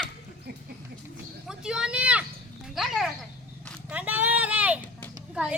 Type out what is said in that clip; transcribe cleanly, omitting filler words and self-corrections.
હું થયો ને? ગાંડા વાળા થાય.